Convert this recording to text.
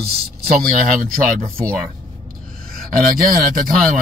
Something I haven't tried before. And again, at the time,